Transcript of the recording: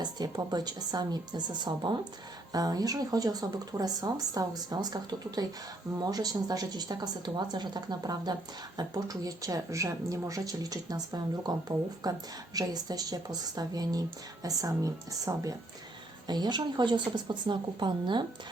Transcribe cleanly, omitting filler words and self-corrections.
Pobyć sami ze sobą. Jeżeli chodzi o osoby, które są w stałych związkach, to tutaj może się zdarzyć gdzieś taka sytuacja, że tak naprawdę poczujecie, że nie możecie liczyć na swoją drugą połówkę, że jesteście pozostawieni sami sobie. Jeżeli chodzi o osoby spod znaku Panny,